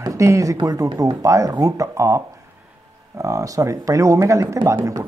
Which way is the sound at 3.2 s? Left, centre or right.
Right.